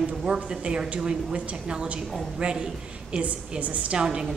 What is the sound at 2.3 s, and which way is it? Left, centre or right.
Speech, right.